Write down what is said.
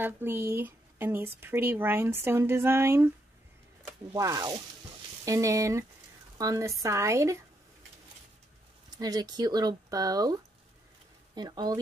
Lovely. And these pretty rhinestone design. Wow. And then on the side, there's a cute little bow and all